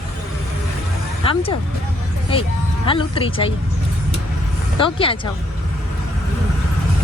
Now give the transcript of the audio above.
આમ જો, એ હાલ ઉતરી જઈએ. તો ક્યાં જાવ?